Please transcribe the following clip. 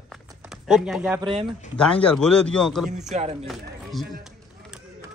Dangal gapiraymi? Dangal bo'ladigan qilib. 23,5 million.